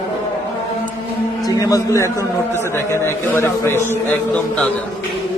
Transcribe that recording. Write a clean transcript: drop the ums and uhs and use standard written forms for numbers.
চিংড়ি মাছগুলো এখন নড়তেছে দেখেন, একেবারে ফ্রেশ, একদম তাজা।